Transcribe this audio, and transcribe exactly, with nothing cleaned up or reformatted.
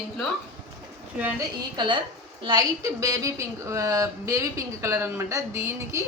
దీంట్లో చూడండి, ఈ colour light baby pink baby pink colour అనమాట. దీనికి.